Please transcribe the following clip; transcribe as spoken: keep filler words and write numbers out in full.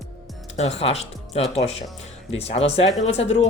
Хашт тощо. десятого серпня двадцять другого.